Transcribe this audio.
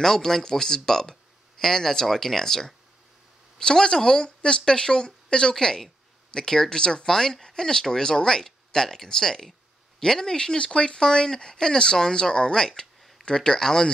Mel Blanc voices Bub. And that's all I can answer. So as a whole, this special is okay. The characters are fine, and the story is alright, that I can say. The animation is quite fine, and the songs are alright. Director Alan